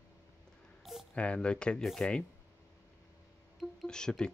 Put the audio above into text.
And locate your game. Should be